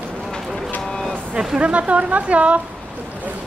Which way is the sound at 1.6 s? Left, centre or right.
Right.